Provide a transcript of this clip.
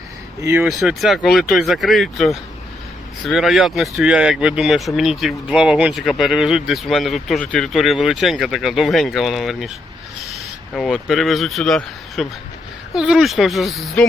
І ось оця, коли той закриють, то з вероятністю я якби думаю, що мені ті два вагончика перевезуть, десь у мене тут теж територія величенька, така довгенька вона, верніше. От, перевезуть сюди, щоб, ну, зручно, що з дому.